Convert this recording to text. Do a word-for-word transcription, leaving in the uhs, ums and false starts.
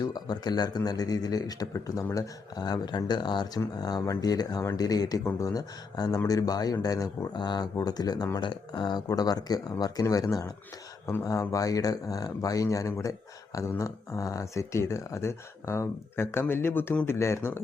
അവർക്കെല്ലാവർക്കും നല്ല രീതിയിൽ ഇഷ്ടപ്പെട്ടു. നമ്മൾ രണ്ട് ആർച്ചും വണ്ടിയിൽ വണ്ടിയിൽ കയറ്റി കൊണ്ടുവന്ന്, നമ്മുടെ ഒരു ബായി ഉണ്ടായിരുന്നു കൂട്ടത്തിൽ, നമ്മുടെ കൂടെ വർക്ക് വർക്കിന് വരുന്നതാണ്. അപ്പം ബായിയുടെ ബായിയും ഞാനും കൂടെ അതൊന്ന് സെറ്റ് ചെയ്ത് അത് വെക്കാൻ വലിയ ബുദ്ധിമുട്ടില്ലായിരുന്നു.